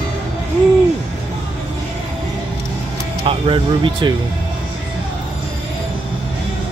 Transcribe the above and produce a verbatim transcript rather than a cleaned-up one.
Woo! Hot Red Ruby two.